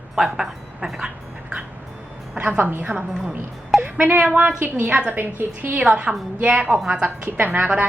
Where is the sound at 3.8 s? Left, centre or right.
Right.